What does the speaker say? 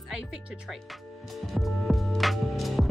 A feature tree.